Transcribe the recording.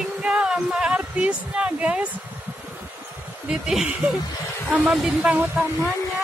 Tinggal sama artisnya guys, sama bintang utamanya.